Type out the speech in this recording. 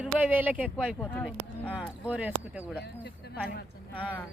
20,000కి ఎక్కువ అయిపోతున్నాయి బోర్ వేసుకుంటే కూడా పని.